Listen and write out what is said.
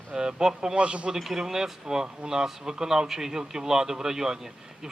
Бог поможе, буде керівництво у нас виконавчої гілки влади в районі. І